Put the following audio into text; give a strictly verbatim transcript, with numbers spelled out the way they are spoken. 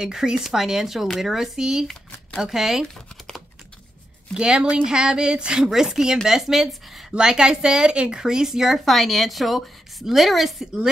Increase financial literacy, okay? Gambling habits, risky investments. Like I said, increase your financial literacy.